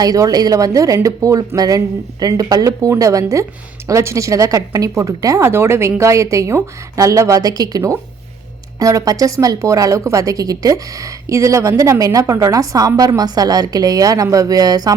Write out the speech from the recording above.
இதில் வந்து ரெண்டு பல்லு பூண்டை வந்து நல்லா சின்ன சின்னதாக கட் பண்ணி போட்டுக்கிட்டேன். அதோட வெங்காயத்தையும் நல்லா வதக்கிக்கணும். அதோட பச்சை ஸ்மெல் போகிற அளவுக்கு வதக்கிக்கிட்டு இதில் வந்து நம்ம என்ன பண்ணுறோன்னா, சாம்பார் மசாலா இருக்கு இல்லையா, நம்ம.